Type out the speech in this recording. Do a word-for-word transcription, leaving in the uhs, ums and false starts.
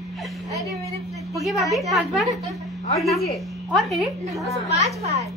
अरे मेरे हो गया भाभी पांच बार। और कीजिए। और एक पांच बार।